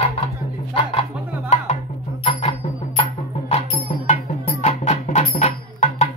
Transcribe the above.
Sir.